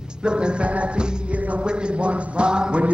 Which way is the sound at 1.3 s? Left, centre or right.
Right.